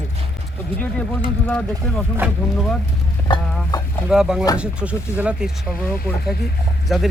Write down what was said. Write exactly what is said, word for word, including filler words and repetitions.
তো ভিডিওটি এ পর্যন্ত যারা দেখলেন অসংখ্য ধন্যবাদ। আমরা বাংলাদেশের চৌষট্টি জেলাতে ইট সরবরাহ করে থাকি। যাদের।